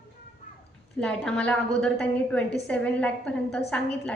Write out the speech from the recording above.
Flat आम्हाला अगोदर त्यांनी 27 लॅकपर्यंत सांगितला.